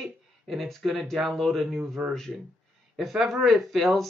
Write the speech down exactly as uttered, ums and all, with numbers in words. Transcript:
And it's gonna download a new version. If ever it fails